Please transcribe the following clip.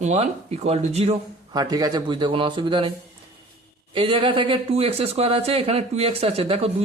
1 equal to 0। হ্যাঁ, ঠিক আছে, বুঝতে কোনো অসুবিধা নেই। এই জায়গা থেকে two x square আছে, এখানে টু এক্স আছে। দেখো, দুই।